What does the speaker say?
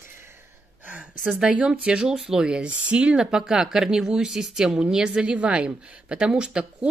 Создаем те же условия. Сильно пока корневую систему не заливаем, потому что